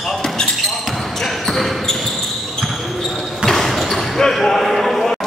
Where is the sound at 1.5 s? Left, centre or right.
Centre.